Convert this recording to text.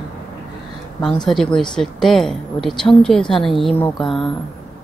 망설이고 있을 때 우리 청주에 사는 이모가.